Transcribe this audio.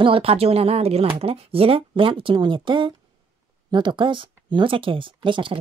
Buni olib PUBG o'ynayman deb yurmang, akalar. Yili bu ham 2017 09 08 ishlab chiqarilgan.